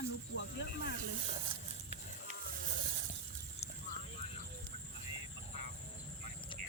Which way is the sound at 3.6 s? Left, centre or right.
Left.